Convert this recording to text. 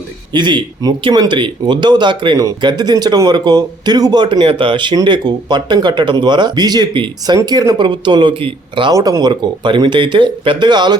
ఇది ముఖ్యమంత్రి ఉద్ధవ్ థాక్రేను గద్దె దించడం వరకు, తిరుగుబాటు నేత షిండేకు పట్టం కట్టడం ద్వారా బీజేపీ సంకీర్ణ ప్రభుత్వంలోకి రావటం వరకు పరిమితైతే పెద్దగా.